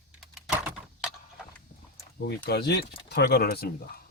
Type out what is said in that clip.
여기까지 탈거를 했습니다.